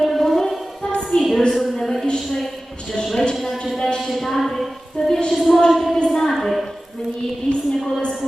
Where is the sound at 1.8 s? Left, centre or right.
Centre.